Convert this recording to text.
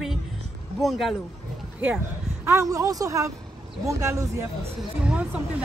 Bungalow here, and we also have bungalows here for sale. If you want something.